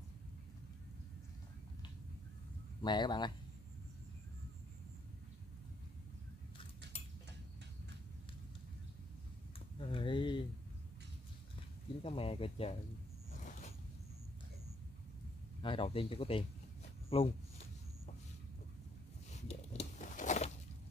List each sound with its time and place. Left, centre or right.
2.8 s speech: centre
9.8 s a sound: left
12.0 s speech: left
13.4 s zipper: left
15.6 s speech: left
19.3 s biting: left